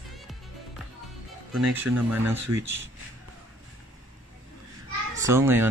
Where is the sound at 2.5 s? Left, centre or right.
Right.